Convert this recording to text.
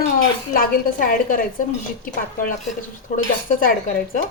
लागेल तसं ॲड करायचं, म्हणजे जितकी पातळ लागते त्याच्यापेक्षा थोडं जास्तच ॲड करायचं.